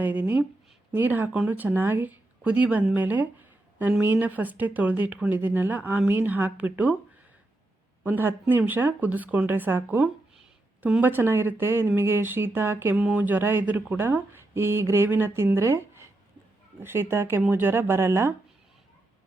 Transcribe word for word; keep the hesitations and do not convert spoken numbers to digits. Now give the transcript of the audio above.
ಇದ್ದೀನಿ. ನೀರು ಹಾಕ್ಕೊಂಡು ಚೆನ್ನಾಗಿ ಕುದಿ ಬಂದಮೇಲೆ ನಾನು ಮೀನ ಫಸ್ಟೇ ತೊಳೆದು ಇಟ್ಕೊಂಡಿದ್ದೀನಲ್ಲ, ಆ ಮೀನು ಹಾಕಿಬಿಟ್ಟು ಒಂದು ಹತ್ತು ನಿಮಿಷ ಕುದಿಸ್ಕೊಂಡ್ರೆ ಸಾಕು. ತುಂಬ ಚೆನ್ನಾಗಿರುತ್ತೆ. ನಿಮಗೆ ಶೀತ, ಕೆಮ್ಮು, ಜ್ವರ ಇದ್ದರೂ ಕೂಡ ಈ ಗ್ರೇವಿನ ತಿಂದರೆ ಶೀತ, ಕೆಮ್ಮು, ಜ್ವರ ಬರಲ್ಲ.